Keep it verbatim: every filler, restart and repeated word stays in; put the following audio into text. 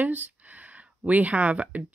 We have